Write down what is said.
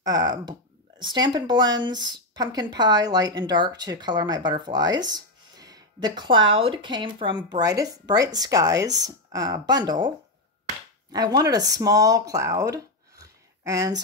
Stampin' Blends Pumpkin Pie Light and Dark to color my butterflies. The cloud came from Brightest Skies bundle. I wanted a small cloud, and so